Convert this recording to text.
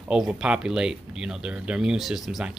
overpopulate, you know, their immune system's not